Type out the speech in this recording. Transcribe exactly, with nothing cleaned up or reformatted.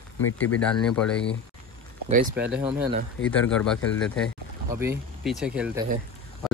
मिट्टी भी डालनी पड़ेगी। गाइस पहले हम है ना इधर गरबा खेलते थे, अभी पीछे खेलते हैं।